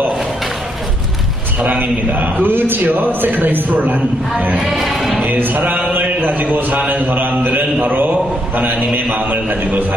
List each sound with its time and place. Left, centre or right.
1.6 s a man's voice: right
4.6 s sheep: centre
5.3 s a man's voice: right